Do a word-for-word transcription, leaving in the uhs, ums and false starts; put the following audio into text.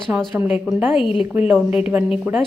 అవసరం లేకుండా ఈ లిక్విడ్లో ఉండేటివన్నీ కూడా.